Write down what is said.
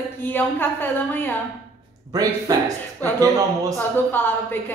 Aqui é um café da manhã. Breakfast, pequeno almoço. Quando eu falava pequeno.